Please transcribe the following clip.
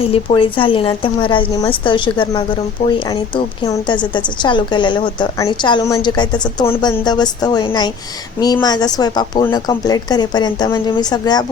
पहिली पोळी झाली ना, तेव्हा राजने मस्त अशी गरमागरम पोळी आणि तूप घेऊन त्याचं त्याचं चालू केलेलं होतं. आणि चालू म्हणजे काय, त्याचं तोंड बंद बसतं होय नाही. मी माझा स्वयंपाक पूर्ण कंप्लीट करेपर्यंत, म्हणजे मी सगळ्या.